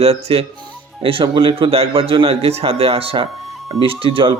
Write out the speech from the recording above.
যাচ্ছে, এইসবগুলো একটু দেখবার জন্য আজকে ছাদে আসা। বৃষ্টির জল।